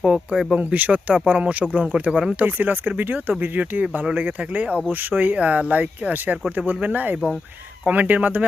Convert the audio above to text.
এবং বিশদ পরামর্শ গ্রহণ করতে পারবেন। তো এই ছিল আজকের ভিডিও। তো ভিডিওটি ভালো লেগে থাকলে অবশ্যই লাইক শেয়ার করতে বলবেন না এবং কমেন্টের মাধ্যমে।